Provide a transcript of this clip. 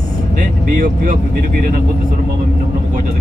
ね、BOP はミルク入れなくてそのまま飲む紅茶。